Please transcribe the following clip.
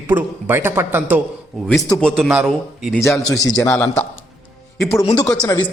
ఇప్పుడు బయటపడటంతో విస్తుపోతున్నారు ఈ నిజాలు చూసి జనాలంతా. ఇప్పుడు ముందుకొచ్చిన.